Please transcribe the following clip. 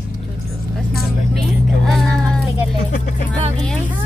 Tapos ng makeup. Mga nails.